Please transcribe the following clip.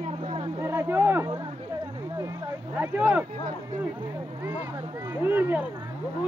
Raju. Raju.